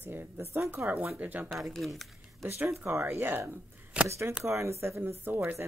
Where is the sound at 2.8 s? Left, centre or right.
Right.